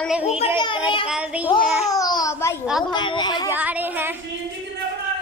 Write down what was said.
हमने video record कर दी है। अब हम ऊपर जा रहे हैं।